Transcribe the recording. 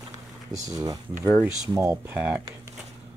This is a very small pack.